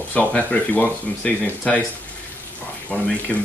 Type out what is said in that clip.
Salt, pepper if you want some seasoning to taste, or if you want to make them